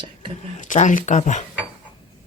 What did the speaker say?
짤까봐.